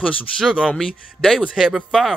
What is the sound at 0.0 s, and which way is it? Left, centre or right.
Speech, left.